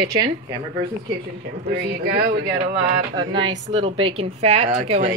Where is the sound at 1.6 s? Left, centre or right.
Right.